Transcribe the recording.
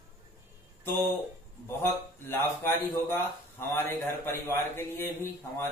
तो बहुत लाभकारी होगा हमारे घर परिवार के लिए भी, हमारे।